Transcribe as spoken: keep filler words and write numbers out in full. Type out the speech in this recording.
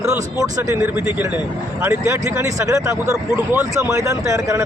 General स्पोर्ट्ससाठी निर्मिती केलेली आहे आणि त्या ठिकाणी सगळ्यात अगोदर फुटबॉलचं मैदान तयार करण्यात.